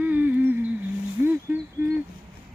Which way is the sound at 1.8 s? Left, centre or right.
Right.